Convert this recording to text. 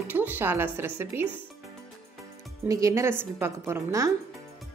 To Shala's recipes. இன்றைக்கி என்ன recipe பார்க்க போகிறோம்னா,